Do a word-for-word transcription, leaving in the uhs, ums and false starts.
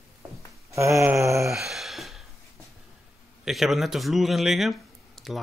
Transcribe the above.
Uh, ik heb er net de vloer in liggen.